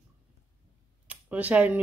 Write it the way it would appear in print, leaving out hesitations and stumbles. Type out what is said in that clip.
We zijn nu.